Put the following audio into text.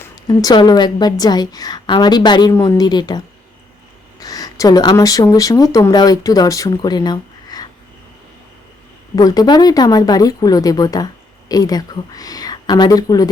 চলো একবার যাই, আমারই বাড়ির মন্দির এটা। চলো আমার সঙ্গে সঙ্গে তোমরাও একটু দর্শন করে নাও। বলতে পারো এটা আমার বাড়ির কুলদেবতা। এই দেখো আমাদের।